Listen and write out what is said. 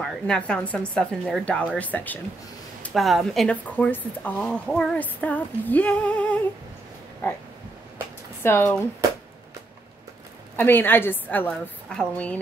And I found some stuff in their dollar section. And of course, it's all horror stuff. Yay! All right. So, I mean, I love Halloween.